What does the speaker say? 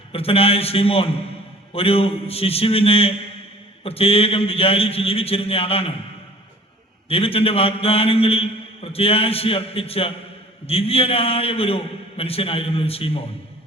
വൃദ്ധനായ ശീമോൻ ഒരു ശിശുവിനെ പ്രത്യേകം വിചാരിച്ച് ജീവിച്ചിരുന്ന ആളാണ്. ദൈവത്തിന്റെ വാഗ്ദാനങ്ങളിൽ പ്രത്യാശ അർപ്പിച്ച ദിവ്യനായ ഒരു മനുഷ്യനായിരുന്നു ശീമോൻ.